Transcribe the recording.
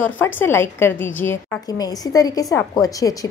और फट से लाइक कर दीजिए ताकि मैं इसी तरीके से आपको अच्छी अच्छी।